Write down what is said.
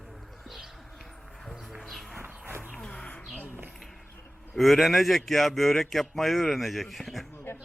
Öğrenecek ya, börek yapmayı öğrenecek.